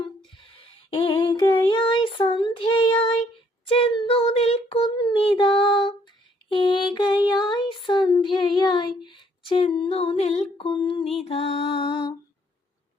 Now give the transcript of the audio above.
ഏകയായി സന്ധ്യയായി ചെന്നു നിൽക്കുന്നിതാ, ഏകയായി സന്ധ്യയായി ചെന്നു നിൽക്കുന്നിതാ.